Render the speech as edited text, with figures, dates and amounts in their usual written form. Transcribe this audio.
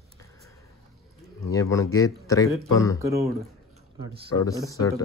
ये बन गए 53 करोड़ 68।